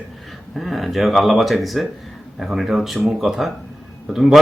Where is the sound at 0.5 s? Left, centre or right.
Centre.